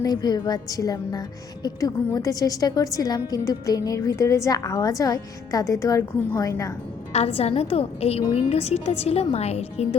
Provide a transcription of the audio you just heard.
ভেবে পাচ্ছিলাম না। একটু ঘুমোতে চেষ্টা করছিলাম, কিন্তু প্লেনের ভিতরে যা আওয়াজ হয় তাতে তো আর ঘুম হয় না। আর জানো তো, এই উইন্ডো সিটটা ছিল মায়ের, কিন্তু।